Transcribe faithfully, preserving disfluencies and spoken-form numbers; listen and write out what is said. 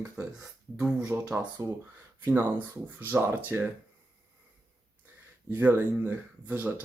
To jest dużo czasu, finansów, żarcie i wiele innych wyrzeczeń.